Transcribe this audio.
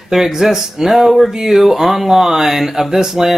There exists no review online of this lens.